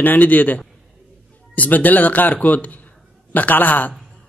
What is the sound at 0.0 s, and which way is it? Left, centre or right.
A man's voice, left.